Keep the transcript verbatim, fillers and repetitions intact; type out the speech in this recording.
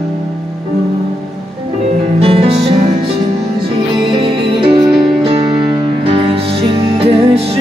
我向前进，内心的。